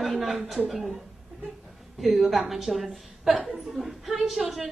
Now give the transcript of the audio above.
I mean, I'm talking poo about my children, but having children.